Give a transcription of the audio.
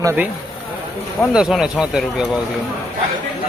નથી. 1576 રૂપિયા ભાવ થયો.